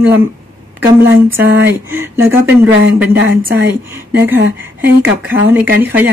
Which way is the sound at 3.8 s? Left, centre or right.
Centre.